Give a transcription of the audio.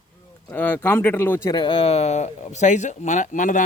కాంపిటీటర్లు వచ్చే సైజు మన.